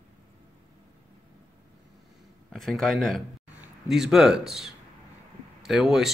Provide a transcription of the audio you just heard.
I think I know. These birds, they always